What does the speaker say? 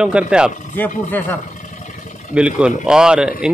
करते हैं आप? जयपुर से सर। बिल्कुल। और।